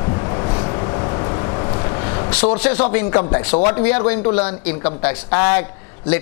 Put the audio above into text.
Sources of income tax. So what we are going to learn? Income Tax Act,